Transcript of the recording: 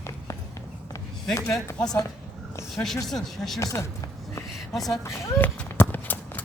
Bekle, pas at. Şaşırsın, şaşırsın. Pas at.